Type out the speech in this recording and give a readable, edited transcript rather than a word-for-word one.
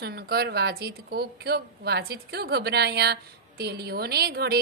सुनकर वाजिद क्यों घबराया? तेलियों ने घड़े।